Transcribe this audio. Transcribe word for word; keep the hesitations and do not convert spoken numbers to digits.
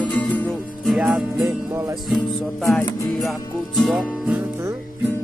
तिम्रो यादले मलाई सताइरहेको छ।